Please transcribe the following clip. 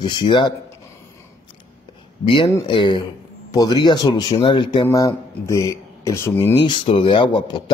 Electricidad. Bien, podría solucionar el tema de el suministro de agua potable.